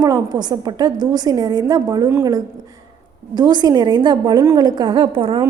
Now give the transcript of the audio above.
முலாம் பூசப்பட்ட தூசி நிறைந்த பலூன்களுக்காக.